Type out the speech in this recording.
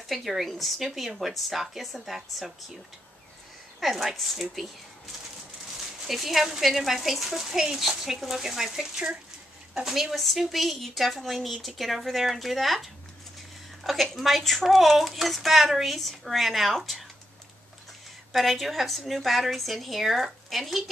Figurine, Snoopy and Woodstock. Isn't that so cute? I like Snoopy. If you haven't been to my Facebook page, take a look at my picture of me with Snoopy. You definitely need to get over there and do that. Okay, my troll, his batteries ran out. But I do have some new batteries in here. And he